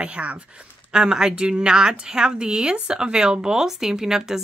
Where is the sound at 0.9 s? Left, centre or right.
Centre.